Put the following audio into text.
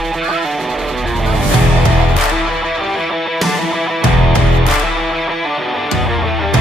(no speech)